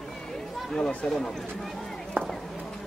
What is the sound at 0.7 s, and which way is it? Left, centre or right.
Speech, centre.